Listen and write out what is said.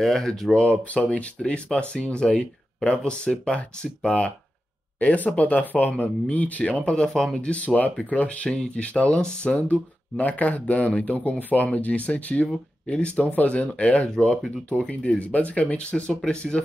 Airdrop, somente três passinhos aí para você participar. Essa plataforma Mint é uma plataforma de swap cross-chain que está lançando na Cardano. Então, como forma de incentivo, eles estão fazendo airdrop do token deles. Basicamente, você só precisa